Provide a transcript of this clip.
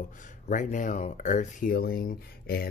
Right now, earth healing and